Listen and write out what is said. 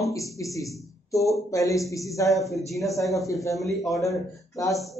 Species. तो पहले species आया, फिर जीनस आएगा, फिर family, order, class.